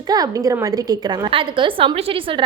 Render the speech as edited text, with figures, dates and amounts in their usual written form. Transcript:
அப்படிங்கிற மாதிரி கேட்குறாங்க. அதுக்கு சாமுண்டீஸ்வரி சொல்றாங்க.